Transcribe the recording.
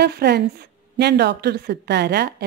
Friends, ഞാൻ doctor Sithara.